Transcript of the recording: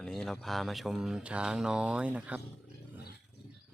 วันนี้เราพามาชมช้างน้อยนะครับ